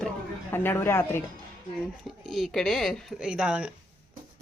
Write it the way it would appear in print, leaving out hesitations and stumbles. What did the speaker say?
12:30 ಆತ್ರಿ ಈಗ. ಈ ಕಡೆ ಇದಾದ.